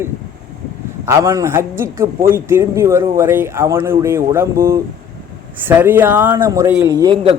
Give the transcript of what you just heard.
அவன் ஹஜ்ஜுக்கு போய் திரும்பி வரும் வரை அவனுடைய உடம்பு சரியான முறையில் இயங்க.